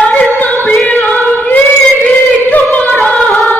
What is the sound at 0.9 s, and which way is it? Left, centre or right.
Singing, left.